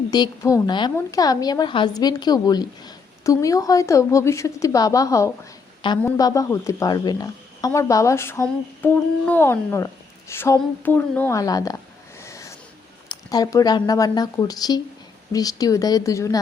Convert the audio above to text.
দেখবও না। এমনকি আমি আমার হাজব্যান্ডকেও বলি, তুমিও হয়তো ভবিষ্যতে যদি বাবা হও, এমন বাবা হতে পারবে না। আমার বাবা সম্পূর্ণ অন্য, সম্পূর্ণ আলাদা। তারপর রান্না বান্না করছি, বৃষ্টি ওয়েদারে দুজনে।